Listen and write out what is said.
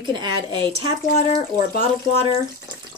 You can add a tap water or bottled water.